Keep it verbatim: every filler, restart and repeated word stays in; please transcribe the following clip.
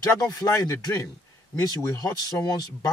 Dragonfly in the dream means you will hurt someone's back.